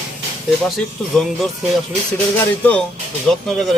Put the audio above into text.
এ পাশে একটু জং ধরছে, আসলে সিটের গাড়ি তো যত্ন করে।